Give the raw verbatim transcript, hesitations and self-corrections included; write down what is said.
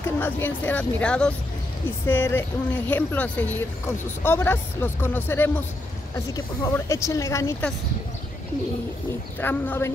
Más bien ser admirados y ser un ejemplo a seguir con sus obras, los conoceremos. Así que por favor échenle ganitas. Mi, mi tram no ha venido.